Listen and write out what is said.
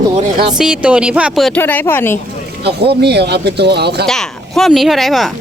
ตัวนี้ครับ สี่ตัวนี้พ่อเปิดเท่าไรพ่อนี่ เอาโคมนี่เอาไปตัวเอาครับ จ้าโคมนี้เท่าไรพ่อ